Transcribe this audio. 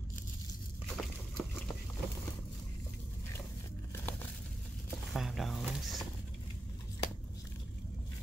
$5.